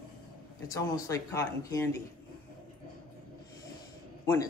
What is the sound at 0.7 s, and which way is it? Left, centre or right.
A woman's voice, centre.